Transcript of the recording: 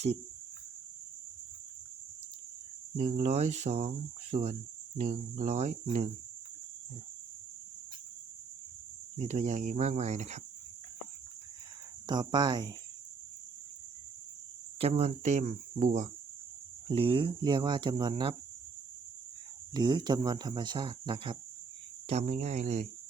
10 102 ส่วน 101 มีตัวอย่างอีกมากมายนะครับ ต่อไปจำนวนเต็มบวก หรือเรียกว่าจำนวนนับ หรือจำนวนธรรมชาตินะครับจำง่ายๆเลย